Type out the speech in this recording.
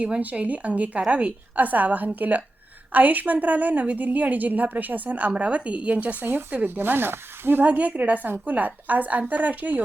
जीवनशैली अंगीकारावी असं आवाहन केलं. आयुष मंत्रालय नवी दिल्ली आणि जिल्हा प्रशासन अमरावती यांच्या संयुक्त विद्यमानं विभागीय क्रीडा संकुलात आज आंतरराष्ट्रीय.